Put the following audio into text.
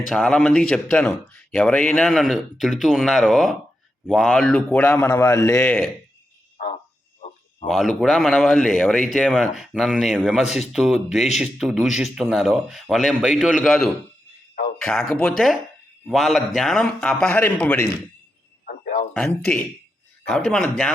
చాలామందికి చెప్తాను, ఎవరైనా నన్ను తిడుతూ ఉన్నారో వాళ్ళు కూడా మన వాళ్ళే. వాళ్ళు కూడా మన వాళ్ళే. ఎవరైతే నన్ను విమర్శిస్తూ, ద్వేషిస్తూ, దూషిస్తున్నారో వాళ్ళేం బయట వాళ్ళు కాదు. కాకపోతే వాళ్ళ జ్ఞానం అపహరింపబడింది అంతే. కాబట్టి మన జ్ఞానం.